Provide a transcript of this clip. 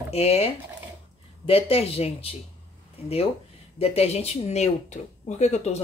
É detergente, entendeu? Detergente neutro. Por que que eu tô usando?